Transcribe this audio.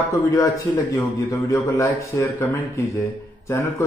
आपको वीडियो अच्छी लगी होगी तो वीडियो को like, share, comment कीजिए। चैनल को।